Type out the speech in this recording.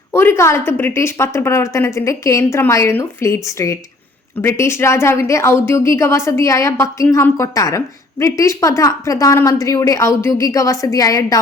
ഒരു കാലത്ത് British പത്രപ്രവർത്തനത്തിന്റെ കേന്ദ്രമായിരുന്നു fleet street. British രാജാവിന്റെ ഔദ്യോഗിക വസതിയായ ബക്കിംഗ്ഹാം കൊട്ടാരം, ബ്രിട്ടീഷ് പ്രധാനമന്ത്രിയുടെ ഔദ്യോഗിക വസതിയായ.